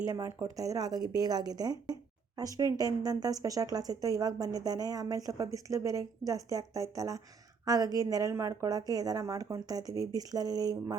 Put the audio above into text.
ಇಲ್ಲೇ ಮಾಡಿಕೊಡ್ತಾಯಿದ್ರು, ಹಾಗಾಗಿ ಬೇಗ ಆಗಿದೆ. ಅಶ್ವಿನ್ 10th ಅಂತ ಸ್ಪೆಷಲ್ ಕ್ಲಾಸ್ ಇತ್ತು, ಇವಾಗ ಬಂದಿದ್ದಾನೆ. ಆಮೇಲೆ ಸ್ವಲ್ಪ ಬಿಸಿಲು ಬೇರೆ ಜಾಸ್ತಿ ಆಗ್ತಾ ಇತ್ತಲ್ಲ, ಹಾಗಾಗಿ ನೆರಳು ಮಾಡ್ಕೊಳಕ್ಕೆ ಈ ಥರ ಮಾಡ್ಕೊತಾ ಇದ್ದೀವಿ ಬಿಸಿಲಲ್ಲಿ.